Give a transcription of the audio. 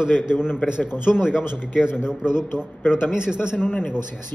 De una empresa de consumo, digamos, o que quieras vender un producto, pero también si estás en una negociación.